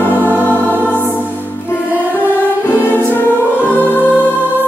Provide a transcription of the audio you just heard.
Us, gather near to us.